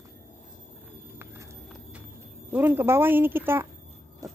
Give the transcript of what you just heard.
Turun ke bawah ini kita.